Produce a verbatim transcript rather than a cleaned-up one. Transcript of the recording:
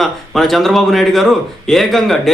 మన చంద్రబాబు నాయుడు గారు ఏకంగా.